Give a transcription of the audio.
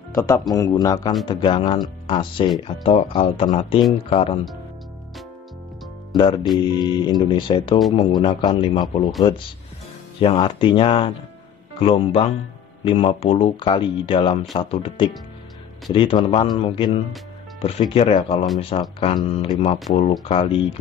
Tetap menggunakan tegangan AC atau alternating current. Standar di Indonesia itu menggunakan 50 Hz, yang artinya gelombang 50 kali dalam satu detik. Jadi teman-teman mungkin berpikir ya, kalau misalkan 50 kali.